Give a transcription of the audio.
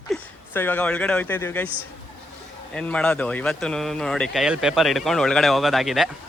So ಇವಾಗ ಒಳಗಡೆ ಹೋಗ್ತಾ ಇದೀವಿ ಗೈಸ್. ಏನು ಮಾಡೋದು, ಇವತ್ತು ನೋಡಿ ಕೈಯಲ್ಲಿ ಪೇಪರ್ ಹಿಡ್ಕೊಂಡು ಒಳಗಡೆ ಹೋಗೋದಾಗಿದೆ.